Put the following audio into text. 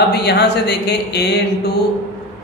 अब यहाँ से देखें a into।